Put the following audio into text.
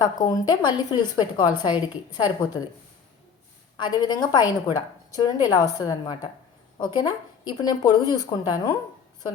తక్కువ ఉంటే మళ్ళీ ఫ్రిల్స్ పెట్టుకోవాలి సైడ్కి, సరిపోతుంది. అదేవిధంగా పైన కూడా చూడండి ఇలా వస్తుంది అనమాట. ఓకేనా? ఇప్పుడు నేను పొడుగు చూసుకుంటాను. సో